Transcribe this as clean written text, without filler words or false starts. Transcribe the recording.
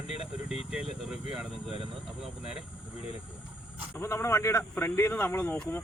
വണ്ടിയുടെ ഒരു detail review ആണ് നിങ്ങൾക്ക് വരുന്നത്. അപ്പോൾ നമുക്ക് നേരെ വീഡിയോയിലേക്ക് പോകാം. അപ്പോൾ നമ്മുടെ വണ്ടിയുടെ ഫ്രണ്ടിൽ നിന്ന് നമ്മൾ നോക്കുമ്പോൾ